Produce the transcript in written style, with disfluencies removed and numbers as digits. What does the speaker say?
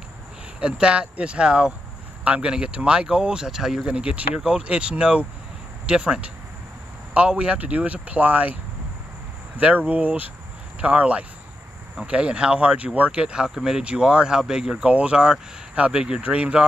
And that is how I'm going to get to my goals. That's how you're going to get to your goals. It's no different. All we have to do is apply their rules to our life. Okay, and how hard you work it, how committed you are, how big your goals are, how big your dreams are.